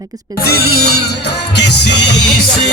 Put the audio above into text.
থাকে স্পেশাল। किसी से।